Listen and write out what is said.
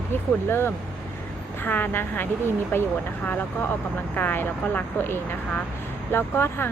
ที่คุณเริ่ม ทานอาหารที่ดีมีประโยชน์นะคะ แล้วก็ออกกำลังกายแล้วก็รักตัวเองนะคะ แล้วก็ทาง